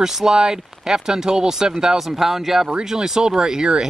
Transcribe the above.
Slide, half-ton towable, 7,000 pound job, originally sold right here at